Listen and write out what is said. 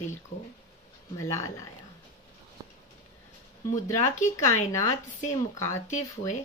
दिल को मलाल आया। मुद्रा की कायनात से मुखातिब हुए।